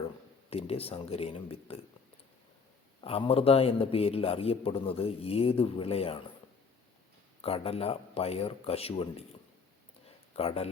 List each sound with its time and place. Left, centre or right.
0.5 s a man's voice: left
3.0 s a man's voice: left
7.4 s a man's voice: left
10.3 s a man's voice: left